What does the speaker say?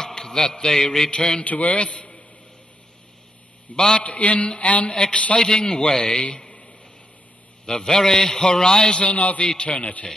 That they return to earth, but in an exciting way, the very horizon of eternity.